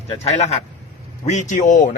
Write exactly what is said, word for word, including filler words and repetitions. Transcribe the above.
จะใช้รหัส V G O.